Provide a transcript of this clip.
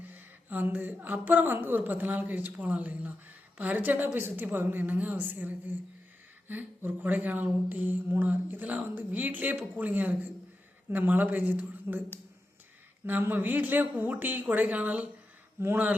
வந்து அப்புறம் வந்து ஒரு 10 நாள் கழித்து போகலாம் இல்லைங்களா? இப்போ அர்ஜென்ட்டாக போய் சுற்றி பார்க்கணுன்னு என்னங்க அவசியம் இருக்குது? ஒரு கொடைக்கானல், ஊட்டி, மூணார் இதெல்லாம் வந்து வீட்டிலே இப்போ கூலிங்காக இருக்குது. இந்த மழை பெஞ்சு தொடர்ந்து நம்ம வீட்டிலே ஊட்டி, கொடைக்கானல், மூணார்.